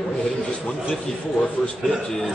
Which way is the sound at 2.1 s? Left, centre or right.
Centre.